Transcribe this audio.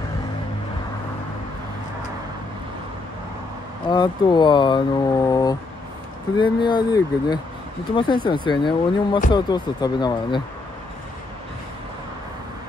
あとは、プレミアリーグね、三笘選手の試合ね、オニオンマスタードトースト食べながらね。